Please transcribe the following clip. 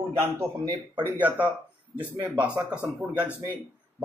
ज्ञान तो हमने पढ़ लिया था, जिसमें भाषा का संपूर्ण ज्ञान, जिसमें।